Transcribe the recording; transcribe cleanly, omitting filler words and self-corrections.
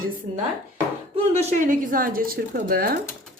Cinsinden. Bunu da şöyle güzelce çırpalım.